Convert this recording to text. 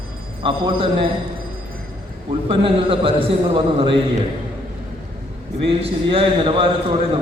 അപ്പോൾ തന്നെ ഉൽപ്പന്നങ്ങളുടെ പരസ്യങ്ങൾ വന്ന് നിറയുകയാണ്. ഇവയിൽ ശരിയായ നിലവാരത്തോടെ.